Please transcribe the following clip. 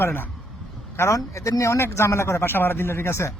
পারে না, কারণ এদের নিয়ে অনেক ঝামেলা করে বাসা ভাড়া দিলে, ঠিক আছে।